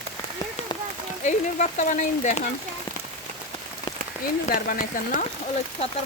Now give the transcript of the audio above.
এই ইনুর ভর্তা বানাইন দেহন। ইন দার বানাইতেন ন, অলইত ফাতার।